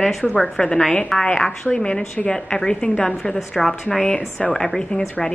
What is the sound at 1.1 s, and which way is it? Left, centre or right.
Speech, centre.